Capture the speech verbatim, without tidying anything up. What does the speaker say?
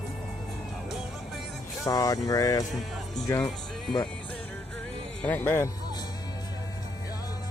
Sod and grass and junk, but it ain't bad.